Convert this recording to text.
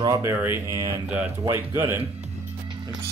Strawberry and Dwight Gooden.